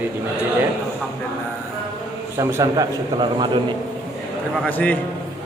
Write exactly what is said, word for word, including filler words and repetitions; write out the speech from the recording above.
Di masjid ya. Alhamdulillah. Pesan-pesan Kak setelah Ramadan nih. Terima kasih.